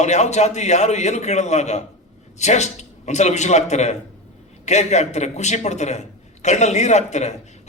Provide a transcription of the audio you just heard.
ಅವ್ನು ಯಾವ ಜಾತಿ, ಯಾರು, ಏನು ಕೇಳಲ್ಲ. ಆಗ ಜಸ್ಟ್ ಒಂದ್ಸಲ ವಿಷಲ್ ಹಾಕ್ತಾರೆ, ಕೇಕ್ ಹಾಕ್ತಾರೆ, ಖುಷಿ ಪಡ್ತಾರೆ, ಕಣ್ಣಲ್ಲಿ ನೀರು ಹಾಕ್ತಾರೆ.